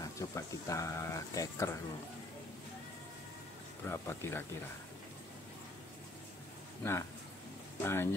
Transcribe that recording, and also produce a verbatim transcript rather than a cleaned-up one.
Nah, coba kita keker dulu. Berapa kira-kira? Nah, hanya.